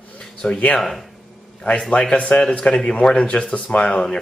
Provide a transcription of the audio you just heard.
So yeah, like I said, it's going to be more than just a smile on your